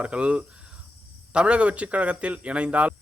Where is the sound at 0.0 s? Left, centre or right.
Right.